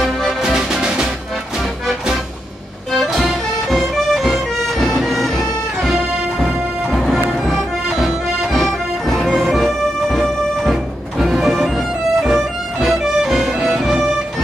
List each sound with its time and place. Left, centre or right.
0.0 s music: centre
3.1 s music: centre